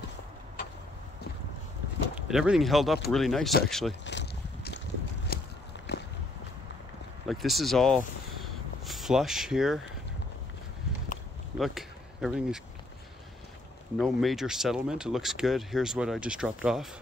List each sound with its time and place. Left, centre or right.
2.1 s speech: centre
4.0 s boat: left
5.3 s walk: left
7.2 s speech: centre
11.5 s speech: centre
13.9 s speech: centre